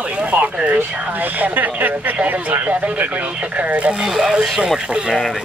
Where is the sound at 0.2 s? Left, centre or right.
Right.